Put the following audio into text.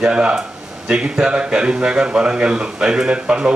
ఇలా Jagtial, Karimnagar, Warangal railway line పనులు.